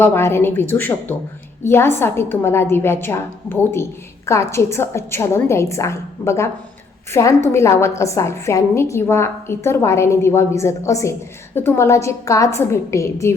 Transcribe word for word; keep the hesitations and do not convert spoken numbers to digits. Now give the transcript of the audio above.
वाऱ्याने विझू शकतो. यासाठी तुम्हाला दिव्याच्या भोवती काचेचं आच्छादन द्यायचं आहे. बघा, फॅन तुम्ही लावत असाल, फॅननी किंवा इतर वाऱ्याने दिवा विझत असेल तर तुम्हाला जी काच भेटते.